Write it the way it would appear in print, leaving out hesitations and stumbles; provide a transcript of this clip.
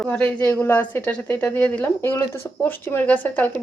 ঘরে যে এগুলো আছে এটার সাথে এটা দিয়ে দিলাম। এগুলো হইতেছে পশ্চিমের গাছের, কালকে।